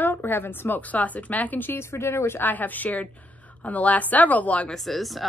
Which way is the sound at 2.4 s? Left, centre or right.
Left.